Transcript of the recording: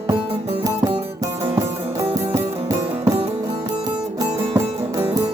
(no speech)